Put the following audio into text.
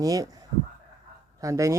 นี้ ทันใดนี้